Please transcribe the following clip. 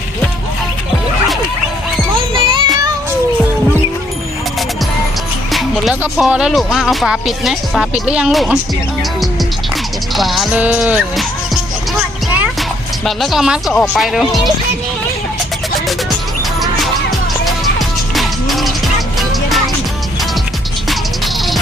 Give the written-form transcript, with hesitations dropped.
หมดแล้วก็พอแล้วลูกมาเอาฝาปิดนะฝาปิดหรือยังลูก ปิดฝาเลย หมดแล้ว แบบแล้วก็มัดก็ออกไปเร็ว